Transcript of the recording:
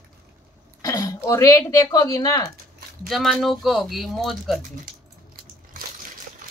और रेट देखोगी ना, जमा नू कहोगी, मौज कर दी।